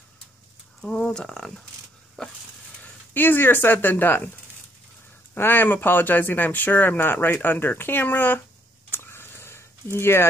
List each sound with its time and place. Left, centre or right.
0.7 s speech: centre
2.8 s speech: left
5.3 s speech: left
8.9 s a sound: left